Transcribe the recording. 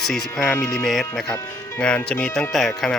45มิลลิเมตรนะครับ งานจะมีตั้งแต่ขนาด